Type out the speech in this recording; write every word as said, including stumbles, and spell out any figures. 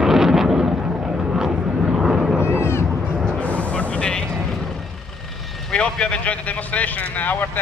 For today. We hope you have enjoyed the demonstration. Our